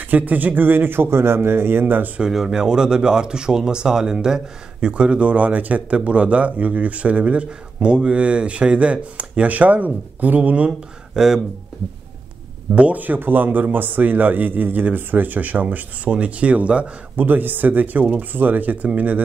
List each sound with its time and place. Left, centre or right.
0.0 s speech: right
2.3 s speech: centre; by 10.7 s right
11.1 s speech: centre
12.9 s a man's voice: right
17.2 s a man's voice: right